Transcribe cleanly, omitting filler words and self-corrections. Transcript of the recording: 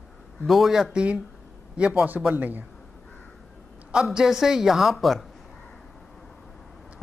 2 या 3, ये पॉसिबल नहीं है। अब जैसे यहां पर।